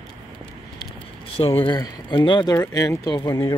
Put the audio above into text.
So another end of an